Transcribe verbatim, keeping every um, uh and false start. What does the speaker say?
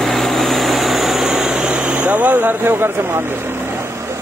Double धरते ओकर से मान दे।